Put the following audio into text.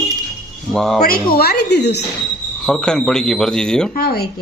વાહ. પડીકું વારી દીધું છે. હરખાઈને પડીકી ભરી દીધી હો. હા ભાઈ.